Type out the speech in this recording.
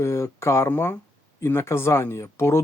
Карма і наказання.